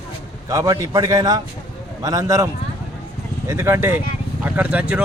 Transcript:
కాబట్టి ఇప్పటికైనా మనందరం, ఎందుకంటే అక్కడ చచ్చిన.